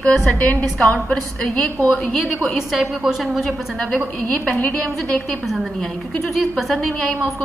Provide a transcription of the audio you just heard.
Certain discount पर। ये देखो इस टाइप के क्वेश्चन मुझे पसंद है। अब देखो ये पहली DI मुझे देखते ही पसंद नहीं आई, क्योंकि जो चीज़ पसंद ही नहीं आई मैं उसको।